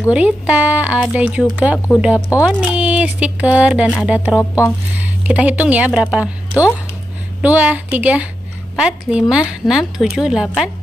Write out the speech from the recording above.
Gurita, ada juga kuda poni, stiker, dan ada teropong. Kita hitung ya berapa. Tuh, 2, 3, 4, 5, 6, 7, 8.